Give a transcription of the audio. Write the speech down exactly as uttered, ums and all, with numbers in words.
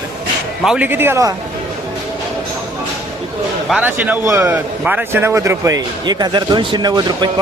माऊली, किती गेला? बाराशे नव्वद. बाराशे नव्वद रुपये, एक हजार दोनशे नव्वद रुपये.